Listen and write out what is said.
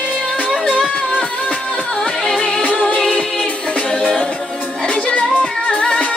Baby, I need your love. I need your love.